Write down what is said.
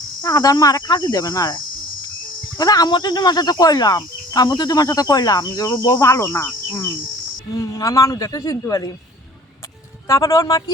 আদার মারে খাতি দেবে না রে। আমি তো তোমার সাথে কইলাম, আমি তো তোমার সাথে কইলাম যে ওর বউ ভালো না। হুম হুম আর মানুষ দেখে চিনতে পারি। তারপরে ওর মা কি।